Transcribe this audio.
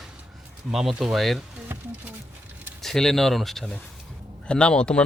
মামাতো ভাইয়ের ছেলে নেওয়ার অনুষ্ঠানে। হ্যাঁ, নামো তোমরা।